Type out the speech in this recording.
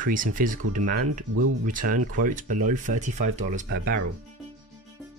Increase in physical demand will return quotes below $35 per barrel.